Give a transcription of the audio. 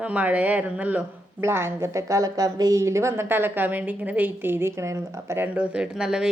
മഴയായിരുന്നല്ലോ. ബ്ലാങ്കറ്റൊക്കെ അലക്കാൻ വെയിൽ വന്നിട്ട് അലക്കാൻ വേണ്ടി ഇങ്ങനെ വെയിറ്റ് ചെയ്തിരിക്കണമായിരുന്നു. അപ്പം 2 ദിവസമായിട്ട് നല്ല.